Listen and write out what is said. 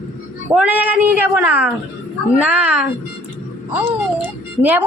কোনো জায়গায় নিয়ে যাবো না, না নেবো।